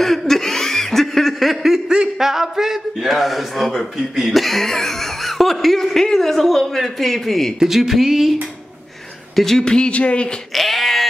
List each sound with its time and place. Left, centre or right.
0.0 s laughter: centre
2.0 s a man's voice: centre
7.5 s a man's voice: centre
9.3 s speech: centre
9.7 s speech: left
10.5 s a sound: centre